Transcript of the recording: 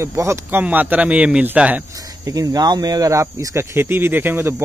बहुत कम मात्रा में ये मिलता है, लेकिन गांव में अगर आप इसका खेती भी देखेंगे तो।